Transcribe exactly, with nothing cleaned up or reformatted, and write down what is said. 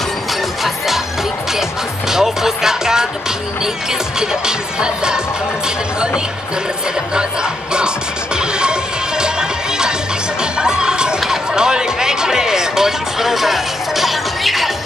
No foot can-can. Nollie kickflip, очень круто.